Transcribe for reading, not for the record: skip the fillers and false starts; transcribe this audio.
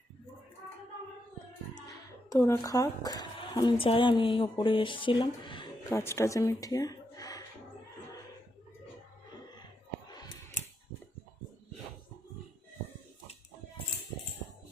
তো ওরা খাক, আমি যাই। আমি এই ওপরে এসেছিলাম কাজটা মিটিয়ে।